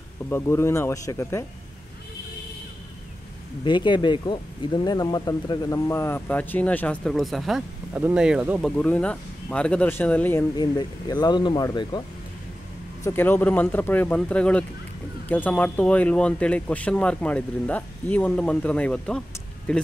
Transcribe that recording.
ಒಬ್ಬ ಗುರುವಿನ ಅವಶ್ಯಕತೆ ಬೇಕೇ ಬೇಕು. ಇದನ್ನೇ ನಮ್ಮ ಪ್ರಾಚೀನ ಶಾಸ್ತ್ರಗಳು ಸಹ ಅದನ್ನೇ ಹೇಳೋದು. ಒಬ್ಬ ಗುರುವಿನ ಮಾರ್ಗದರ್ಶನದಲ್ಲಿ ಏನು ಏನು ಎಲ್ಲದನ್ನು ಮಾಡಬೇಕು. ಸೊ ಕೆಲವೊಬ್ಬರು ಮಂತ್ರಗಳು ಕೆಲಸ ಮಾಡ್ತವೋ ಇಲ್ವೋ ಅಂತೇಳಿ ಕ್ವಶನ್ ಮಾರ್ಕ್ ಮಾಡಿದ್ರಿಂದ ಈ ಒಂದು ಮಂತ್ರನ ಇವತ್ತು.